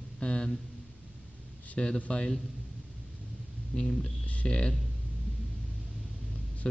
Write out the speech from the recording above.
and share the file named share. So